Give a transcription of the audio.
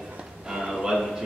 Why don't